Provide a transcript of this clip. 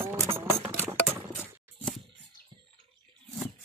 Uno.